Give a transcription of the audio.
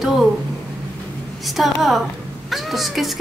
と下がちょっとスケスケ。